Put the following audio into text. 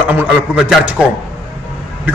Amul alal pour nga jaar ci kawam.